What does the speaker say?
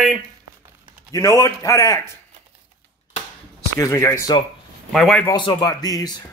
You know how to act. Excuse me, guys. So my wife also bought these.